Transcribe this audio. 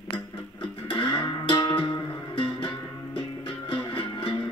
(no speech)